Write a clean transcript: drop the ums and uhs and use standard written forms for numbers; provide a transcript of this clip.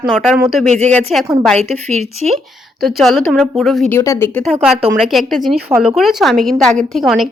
9টার মতো বেজে গেছে, এখন বাড়িতে ফিরছি। তো চলো তোমরা পুরো ভিডিওটা দেখতে থাকো। আর তোমরা কি একটা জিনিস ফলো করেছো? আমি কিন্তু আগের থেকে অনেক।